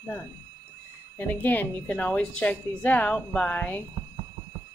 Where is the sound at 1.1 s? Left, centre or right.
Left.